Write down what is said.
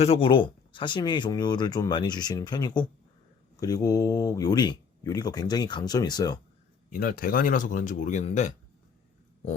전체적으로 사시미 종류를 좀 많이 주시는 편이고, 그리고 요리가 굉장히 강점이 있어요. 이날 대간이라서 그런지 모르겠는데.